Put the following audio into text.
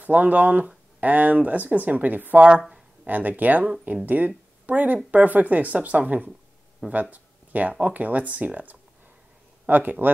London, and as you can see, I'm pretty far, and again, it did it pretty perfectly, except something that, yeah, okay, let's see that. Okay,